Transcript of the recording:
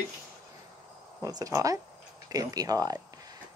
Was it hot? Can't be hot.